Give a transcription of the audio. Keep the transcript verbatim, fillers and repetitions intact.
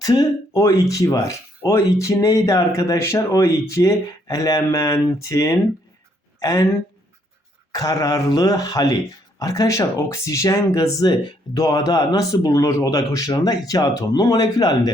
O iki var. O iki neydi arkadaşlar? O iki elementin en kararlı hali. Arkadaşlar, oksijen gazı doğada nasıl bulunur oda koşullarında? İki atomlu molekül halinde.